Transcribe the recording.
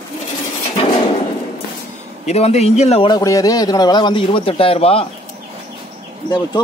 இது வந்து இன்ஜினில் ஓடக்கூடியது. இதனோட விலை வந்து 28,000 ரூபாய். இந்த.